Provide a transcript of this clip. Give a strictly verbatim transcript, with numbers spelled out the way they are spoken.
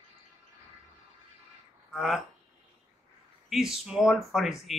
Uh, he is small for his age.